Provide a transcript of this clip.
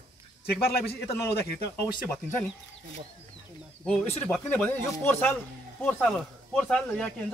छेकबार लगाएपछि यता नलाउँदाखेरि त अवश्य भत्किन्छ नि। हो, यसरी भत्किने भने यो पोहोर साल या के भन्छ।